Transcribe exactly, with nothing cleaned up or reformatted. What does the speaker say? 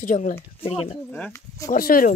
ഞങ്ങളെ പേടിക്കണ്ട, കുറച്ച് ദൂരം.